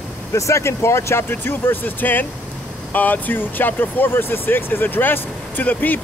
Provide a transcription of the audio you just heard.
The second part, chapter 2, verses 10 to chapter 4, verses 6, is addressed to the people.